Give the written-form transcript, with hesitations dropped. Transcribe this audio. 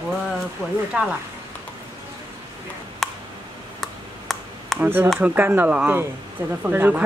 我锅油炸了。啊，这都成干的了啊！对，这都风干了。